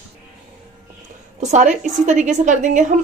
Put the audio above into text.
तो सारे इसी तरीके से कर देंगे हम।